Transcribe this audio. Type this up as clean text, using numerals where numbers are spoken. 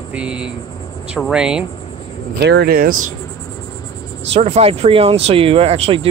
The Terrain. There it is. Certified pre-owned, so you actually do